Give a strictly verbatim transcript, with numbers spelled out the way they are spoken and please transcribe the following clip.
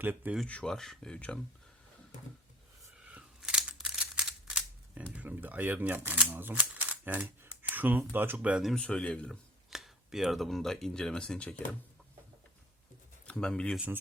Klep V üç var. V üç M. Yani şunun bir de ayarını yapmam lazım. Yani şunu daha çok beğendiğimi söyleyebilirim. Bir arada bunu da incelemesini çekerim. Ben biliyorsunuz.